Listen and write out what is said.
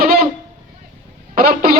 परंतु.